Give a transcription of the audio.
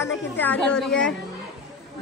खाने की तैयारी हो रही है।